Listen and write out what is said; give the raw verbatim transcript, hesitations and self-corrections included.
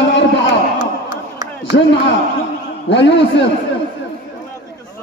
الأربعة جمعة ويوسف.